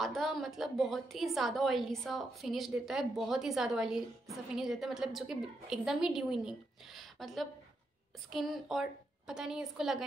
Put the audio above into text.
ज़्यादा मतलब बहुत ही ज़्यादा ऑयली सा फिनिश देता है, बहुत ही ज़्यादा ऑयली सा फिनिश देता है, मतलब जो कि एकदम ही ड्यूई नहीं, मतलब स्किन और पता नहीं इसको लगा।